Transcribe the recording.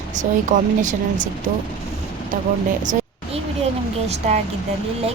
So ಈ ಕಾಂಬಿನೇಷನಲ್ಲಿ ಸಿಕ್ತು, ತಗೊಂಡೆ. ಸೊ ಈ ವಿಡಿಯೋ ನಿಮಗೆ ಇಷ್ಟ ಆಗಿದ್ದಲ್ಲಿ ಲೈಕ್.